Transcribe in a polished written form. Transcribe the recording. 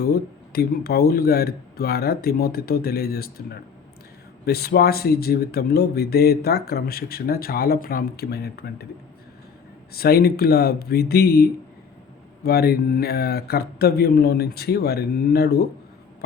పౌలు గారి ద్వారా తిమోతితో తెలియజేస్తున్నాడు. విశ్వాసి జీవితంలో విధేయత, క్రమశిక్షణ చాలా ప్రాముఖ్యమైనటువంటిది. సైనికుల విధి వారి కర్తవ్యంలో నుంచి వారెన్నడూ.